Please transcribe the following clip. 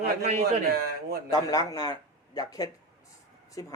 งวดใหม่ตัวนี้ งวดหน้า ตามหลักนะ อยากเฮ็ด